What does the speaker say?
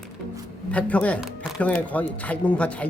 100평에 거의 잘 농사 잘.